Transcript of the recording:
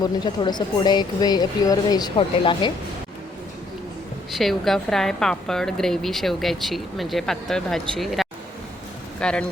टेंभुर्णीच्या थोडंसं पुढे एक pure veg hotel आहे. शेवगा फ्राय, पापड, ग्रेव्ही शेवग्याची म्हणजे पातळ भाजी, कारण.